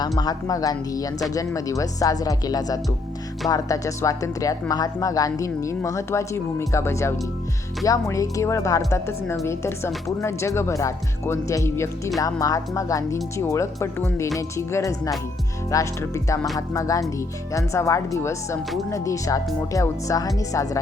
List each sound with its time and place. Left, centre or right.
0.2 s speech: centre